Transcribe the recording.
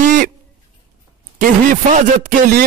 की हिफाजत के लिए।